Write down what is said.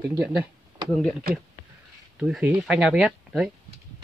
Kính điện đây, gương điện kia, túi khí, phanh ABS đấy.